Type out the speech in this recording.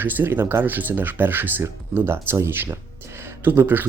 Сир, і нам кажуть, що це наш перший сир. Ну да, це логічно. Тут ми прийшли.